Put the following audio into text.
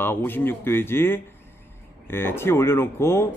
56도 해지, 예, 티 올려놓고.